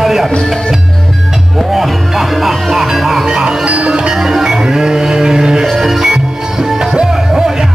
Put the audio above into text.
Kalian. Wah. Oh ya.